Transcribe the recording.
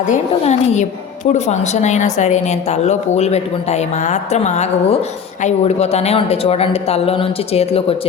అదేంటో కానీ ఎప్పుడు ఫంక్షన్ అయినా సరే నేను తలలో పువ్వులు పెట్టుకుంటా, అవి మాత్రం ఆగవు, అవి ఊడిపోతానే ఉంటాయి. చూడండి తలలో నుంచి చేతిలోకి వచ్చే.